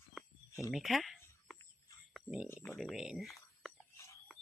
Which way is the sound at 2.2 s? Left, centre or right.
Centre.